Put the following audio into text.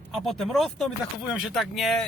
A potem rosną i zachowują się tak nie.